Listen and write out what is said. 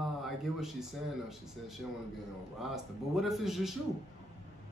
I get what she's saying though. She said she don't want to be on your roster. But what if it's just you?